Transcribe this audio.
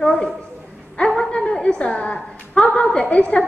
Stories. I want to know is how about the extent